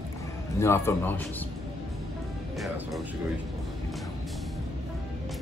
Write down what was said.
No, I feel nauseous. Yeah, that's why we should go eat Chipotle.